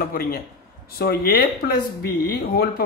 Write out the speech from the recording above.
போறீங்க. So a plus b whole.